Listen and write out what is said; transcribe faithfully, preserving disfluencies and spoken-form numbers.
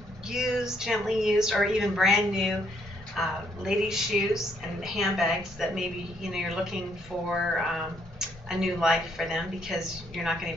Used, gently used, or even brand new uh, ladies' shoes and handbags that maybe you know you're looking for um, a new life for them because you're not gonna